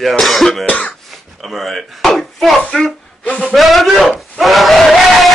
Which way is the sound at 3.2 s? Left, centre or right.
Left.